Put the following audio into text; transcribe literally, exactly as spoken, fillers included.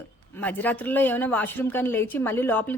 మధ్యరాత్రుల్లో ఏమైనా వాష్రూమ్ కానీ లేచి మళ్ళీ లోపలికి.